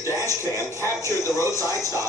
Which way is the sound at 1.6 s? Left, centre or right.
Right.